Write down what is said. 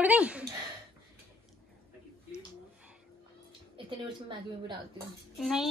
उड़ गई। इतनी मिर्च मैं मैगी में भी डालती हूँ। नहीं।